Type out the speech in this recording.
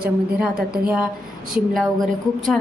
त्याच्यामध्ये राहतात. तर ह्या शिमला वगैरे खूप छान.